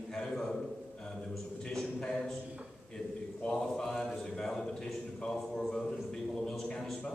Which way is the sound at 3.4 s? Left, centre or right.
Centre.